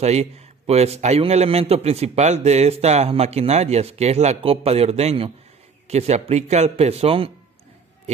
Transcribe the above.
Ahí, pues hay un elemento principal de estas maquinarias que es la copa de ordeño, que se aplica al pezón.